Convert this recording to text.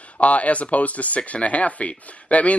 As opposed to 6.5 feet. That means